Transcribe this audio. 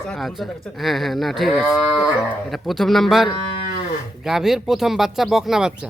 আচ্ছা, হ্যাঁ হ্যাঁ, না ঠিক আছে। এটা প্রথম নাম্বার গাভীর প্রথম বাচ্চা, বকনা বাচ্চা।